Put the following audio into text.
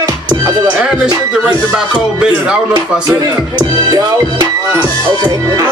And this shit directed by Cole Bennett. I don't know if I said that. Yo, okay.